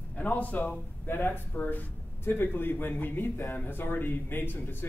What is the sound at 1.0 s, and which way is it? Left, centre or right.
Speech, left.